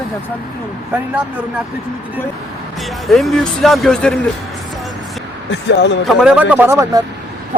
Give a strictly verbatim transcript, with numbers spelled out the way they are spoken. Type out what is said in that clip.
Sen bilmiyorum. Ben inanmıyorum Mert Ümitli. En büyük silahım gözlerimdir. Ya oğlum, Kameraya bakma, bana bak Mert.